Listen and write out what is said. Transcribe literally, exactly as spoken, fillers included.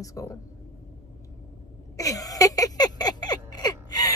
School.